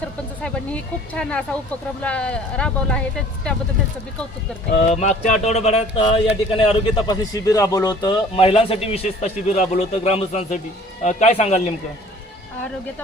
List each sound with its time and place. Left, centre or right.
0.4 s speech: centre
4.9 s speech: left